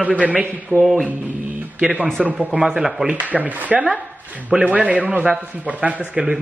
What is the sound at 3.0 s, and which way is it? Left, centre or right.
A man's voice, right.